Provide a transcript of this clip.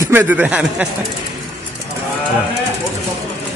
Demedi de yani.